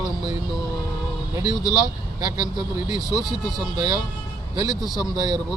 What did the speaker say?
ಇನ್ನು ನಡೆಯುವುದಿಲ್ಲ. ಯಾಕಂತಂದ್ರೆ ಇಡೀ ಶೋಷಿತ ಸಮುದಾಯ, ದಲಿತ ಸಮುದಾಯ ಇರ್ಬೋದು.